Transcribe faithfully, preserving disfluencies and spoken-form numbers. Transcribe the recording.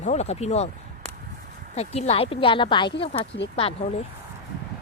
เฮาล่ะค่ะพี่น้อง ถ้ากินหลายเป็นยาระบายก็ยังผักขี้เหล็กบ้านเฮาเลย